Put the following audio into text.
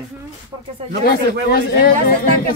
Porque se No, porque el huevo ya se está.